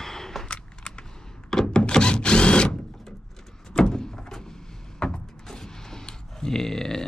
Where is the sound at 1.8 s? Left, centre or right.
Left.